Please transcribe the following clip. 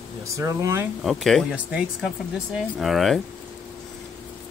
Your sirloin. Okay. All your steaks come from this end. All right.